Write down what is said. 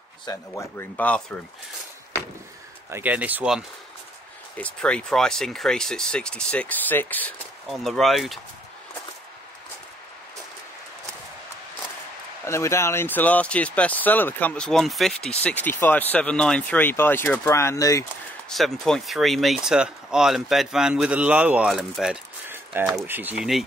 Centre wet room, bathroom. Again, this one is pre-price increase, it's 66.6 on the road. And then we're down into last year's bestseller, the Compass 150, 65,793, buys you a brand new 7.3 metre island bed van with a low island bed, which is unique.